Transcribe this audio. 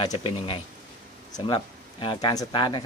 จะเป็นยังไง สำหรับการสตาร์ทนะ